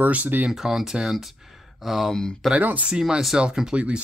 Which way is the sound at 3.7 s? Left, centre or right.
Right.